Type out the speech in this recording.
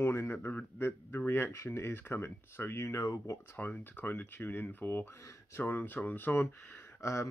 Warning that the reaction is coming, so you know what time to kind of tune in for, so on and so on and so on.